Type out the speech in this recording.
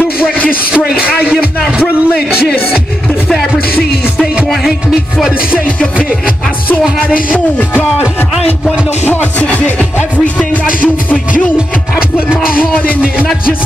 The record straight, I am not religious. The Pharisees, they gon' hate me for the sake of it. I saw how they move, God, I ain't want no parts of it. Everything I do for you, I put my heart in it, not just